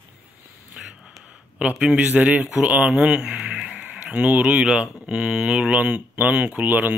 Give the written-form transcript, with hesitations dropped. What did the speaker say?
Rabbim bizleri Kur'an'ın nuruyla nurlanan kullarından.